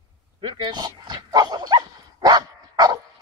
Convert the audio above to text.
Lurkes.